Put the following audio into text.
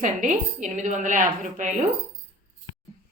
అండి, 850 రూపాయలు.